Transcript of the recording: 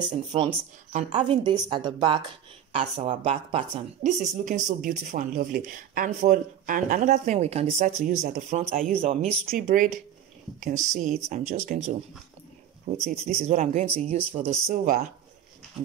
In front and having this at the back as our back pattern. This is looking so beautiful and lovely. And another thing we can decide to use at the front, I use our mystery braid. You can see it. I'm just going to put it. This is what I'm going to use for the silver. I'm